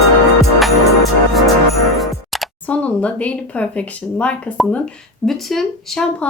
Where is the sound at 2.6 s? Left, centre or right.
Left.